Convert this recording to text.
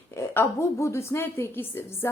Або будуть, знаєте, якісь.